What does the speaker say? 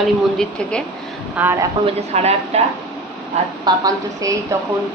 মন্দির থেকে। আর এখন বাজে 8:30। আর পাপান তো সেই তখন।